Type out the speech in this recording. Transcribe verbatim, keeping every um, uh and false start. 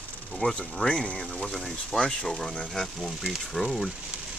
It wasn't raining and there wasn't any splash over on that Half Moon Beach Road.